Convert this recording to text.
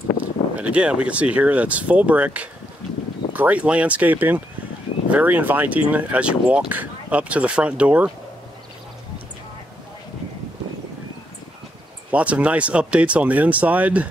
And again, we can see here that's full brick, great landscaping, very inviting as you walk up to the front door. Lots of nice updates on the inside.